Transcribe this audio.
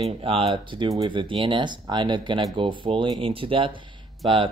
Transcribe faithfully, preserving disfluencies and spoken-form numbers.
Uh, to do with the D N S. I'm not gonna go fully into that, but